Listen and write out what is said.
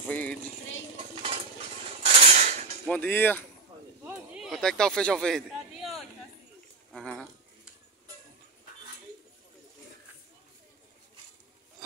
Verde. Bom dia. Bom dia. Quanto é que tá o feijão verde? Tá de 8, assim. Aham.